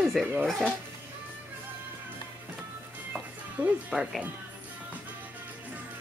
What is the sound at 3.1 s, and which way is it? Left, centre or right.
Music, centre.